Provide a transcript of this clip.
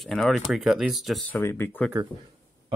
And I already pre-cut these just so it'd be quicker.